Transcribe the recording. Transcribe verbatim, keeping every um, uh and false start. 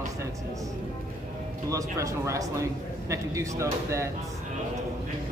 Texas, who loves professional wrestling, that can do stuff that.